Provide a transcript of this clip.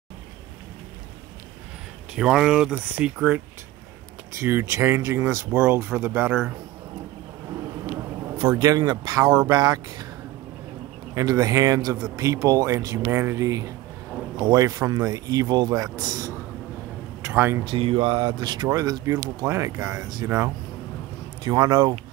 Do you want to know the secret to changing this world for the better? For getting the power back into the hands of the people and humanity, away from the evil that's trying to destroy this beautiful planet, guys, you know? Do you want to know?